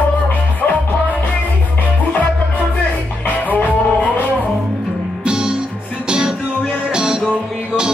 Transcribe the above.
Si tú estuvieras conmigo.